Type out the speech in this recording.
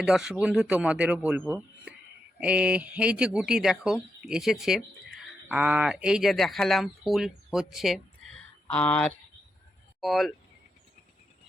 দর্শক বন্ধু, তোমাদেরও বলবো, এই যে গুটি দেখো এসেছে, আর এই যে দেখালাম ফুল হচ্ছে, আর ফল।